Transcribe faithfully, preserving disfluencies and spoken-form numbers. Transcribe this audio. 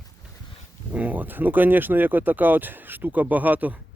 От. Ну, звісно, як от така от штука багато.